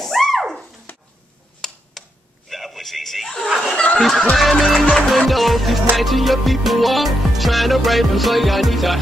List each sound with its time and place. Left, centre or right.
0.0 s music: centre
0.9 s a sound: left
1.6 s tick-tock: centre
2.5 s a sound: centre
3.7 s snicker: left
4.0 s music: centre